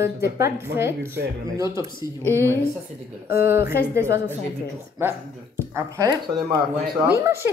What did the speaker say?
Des pâtes Moi, j'ai vu le grecques père, le mec. Une autopsie, du moins. Et Ça, c'est dégueulasse. Reste des oiseaux sans tête. J'ai vu tout. Bah, après, Ça démarre comme ça. Oui, ma chérie.